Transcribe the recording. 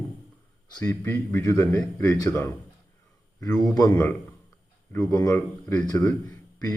CP Biju തന്നെ രചിച്ചതാണ്. രൂപങ്ങൾ രചിച്ചത് പി.